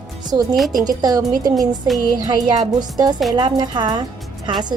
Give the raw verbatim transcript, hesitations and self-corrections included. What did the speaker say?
สูตรนี้ติ๋งจะเติมวิตามินซีไฮยา Booster Serum นะคะ หาซื้อ